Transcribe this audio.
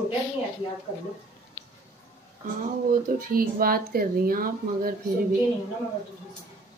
एहतियात कर लो। हाँ वो तो ठीक बात कर रही हैं आप, मगर फिर भी। नहीं हो ना मगर तुम।